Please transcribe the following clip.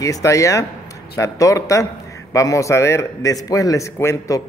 Aquí está ya la torta. Vamos a ver, después les cuento.